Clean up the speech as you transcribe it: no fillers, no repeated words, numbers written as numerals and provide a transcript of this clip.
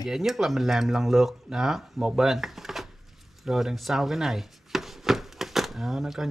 Dễ nhất là mình làm lần lượt đó, một bên, rồi đằng sau cái này đó, nó có.